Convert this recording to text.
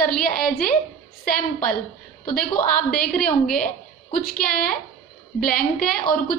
कर लिया as a sample. तो देखो आप देख रहे होंगे कुछ क्या है ब्लैंक है और कुछ।